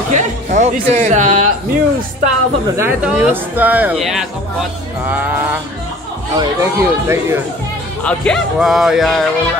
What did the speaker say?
Okay. This is a new style from the night. New style. Yes, of course. Ah. Okay, thank you, thank you. Okay. Wow, yeah, I will.